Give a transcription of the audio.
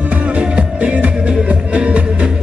(no speech)